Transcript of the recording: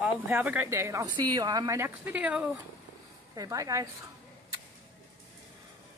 Have a great day, and I'll see you on my next video. Okay, bye guys.